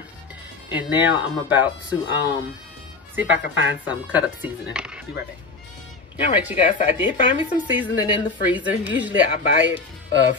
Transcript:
And now I'm about to see if I can find some cut up seasoning. Be right back. All right, you guys, so I did find me some seasoning in the freezer. Usually I buy it